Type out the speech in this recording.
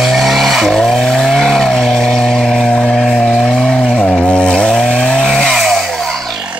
(no speech)